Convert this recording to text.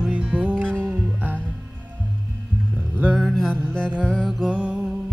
Rainbow, I learn how to let her go.